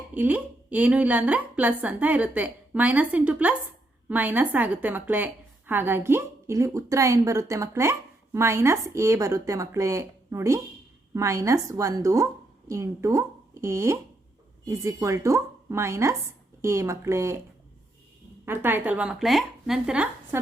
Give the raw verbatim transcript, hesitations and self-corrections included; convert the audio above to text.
ಇಲ್ಲಿ ಏನೂ ಇಲ್ಲ ಅಂದರೆ ಪ್ಲಸ್ ಅಂತ ಇರುತ್ತೆ. Minus into plus minus ಆಗುತ್ತೆ ಮಕ್ಕಳೇ. ಹಾಗಾಗಿ ಇಲ್ಲಿ ಉತ್ತರ ಏನು ಬರುತ್ತೆ ಮಕ್ಕಳೇ? ಮೈನಸ್ ಎ ಬರುತ್ತೆ ಮಕ್ಕಳೇ. ನೋಡಿ, ಮೈನಸ್ ಒಂದು into a is equal to minus a ಮಕ್ಕಳೇ. ಅರ್ಥ ಆಯ್ತಲ್ವಾ ಮಕ್ಕಳೇ? ನಂತರ.